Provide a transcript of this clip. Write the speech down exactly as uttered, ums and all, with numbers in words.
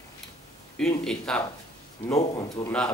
Une étape non contournable.